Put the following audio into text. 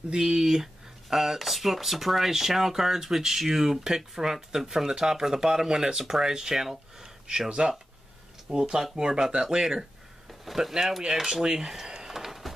The surprise channel cards, which you pick from the top or the bottom when a surprise channel shows up. We'll talk more about that later. But now we actually